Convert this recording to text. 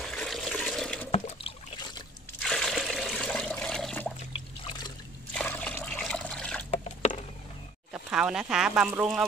กะเพรานะคะบำรุงอ